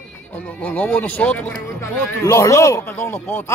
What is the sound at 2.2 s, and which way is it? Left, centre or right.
Speech, left.